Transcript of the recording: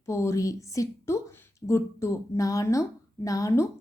ಪೋರಿ, ಸಿಟ್ಟು ಗುಟ್ಟು, ನಾನು.